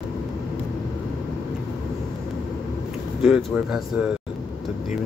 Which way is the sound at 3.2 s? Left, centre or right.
Centre.